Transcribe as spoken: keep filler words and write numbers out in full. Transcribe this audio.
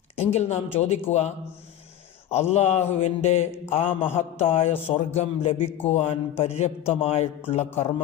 എങ്കിൽ നാം ചോദിക്കുക, അള്ളാഹുവിന്റെ ആ മഹത്തായ സ്വർഗം ലഭിക്കുവാൻ പര്യാപ്തമായിട്ടുള്ള കർമ്മ.